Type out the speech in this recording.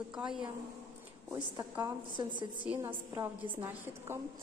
Викликає ось така сенсаційна справді знахідка.